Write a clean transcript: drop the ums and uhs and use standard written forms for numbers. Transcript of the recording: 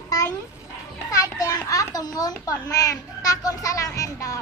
តែងសាច់ទាំងអស់ទម្ងន់ប៉ុន្មាន? តោះកូនសិស្សឡើងអានដង។